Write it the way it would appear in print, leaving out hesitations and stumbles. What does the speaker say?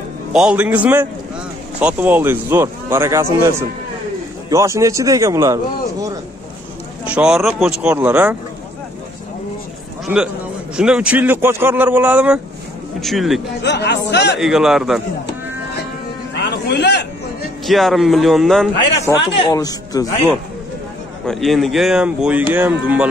Oldingizmi? Sotib oldingiz, zo'r. Barakasini bersin. Yoshi nechida ekan bularni? Shori. Shori qo'chqorlar, ha? Shunda 3 yillik qo'chqorlar bo'ladimi? 3 yillik. Mana egalaridan. Qani qo'ylar? 2,5 milliondan sotib olishibdi, zo'r. Eniga ham, bo'yiga ham dumbalar.